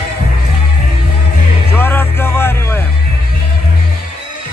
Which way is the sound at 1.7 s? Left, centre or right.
Centre.